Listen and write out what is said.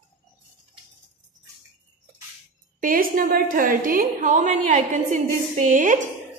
Page number 13. How many icons in this page?